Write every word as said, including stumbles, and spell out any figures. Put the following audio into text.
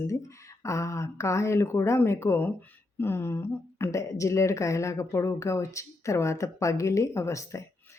ఆ కాయలు కూడా మీకు అంటే జిల్లేడు కాయలాగా పొడుగ్గా వచ్చి తర్వాత పగిలి అవి వస్తాయి.